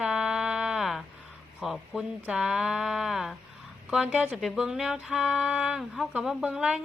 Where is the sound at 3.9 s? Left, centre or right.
Centre.